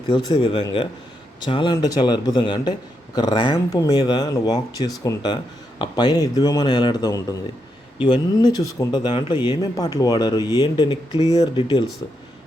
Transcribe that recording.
తెలిసే విధంగా చాలా అంటే చాలా అద్భుతంగా, అంటే ఒక ర్యాంప్ మీద వాక్ చేసుకుంటా ఆ పైన యుద్ధ విమానం ఎలాడుతూ ఉంటుంది. ఇవన్నీ చూసుకుంటా దాంట్లో ఏమేం పాటలు వాడారు ఏంటని క్లియర్ డీటెయిల్స్.